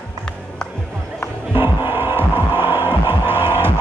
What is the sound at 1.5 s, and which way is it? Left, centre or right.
Music, right.